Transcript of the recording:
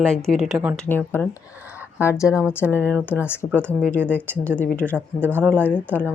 Like দিয়ে ভিডিওটা continue করেন। আর যারা আমার চ্যানেলে নতুন আজকে প্রথম ভিডিও দেখছেন, যদি ভিডিওটা আপনাদের ভালো লাগে তাহলে।